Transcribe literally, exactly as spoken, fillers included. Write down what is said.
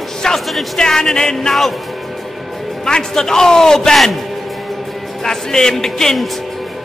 Schaust du den Sternen hinauf? Meinst dort oben? Das Leben beginnt.